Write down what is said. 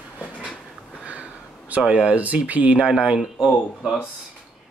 Sorry, ZP990 Plus.